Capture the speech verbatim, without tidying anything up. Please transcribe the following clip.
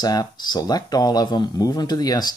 app, select all of them, move them to the S